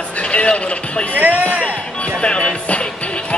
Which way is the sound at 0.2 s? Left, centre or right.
Left.